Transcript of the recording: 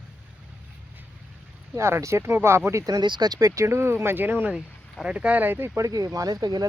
ఈ అరటి చెట్టు మా బాపటి ఇత్తనం తీసుకొచ్చి పెట్టిండు, మంచిగానే ఉన్నది. అరటికాయలు అయితే ఇప్పటికి మాలేసుక.